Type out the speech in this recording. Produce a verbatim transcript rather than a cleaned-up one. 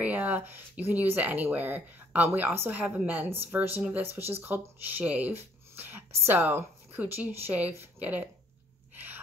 You can use it anywhere. Um, we also have a men's version of this, which is called Shave. So coochie, shave, get it?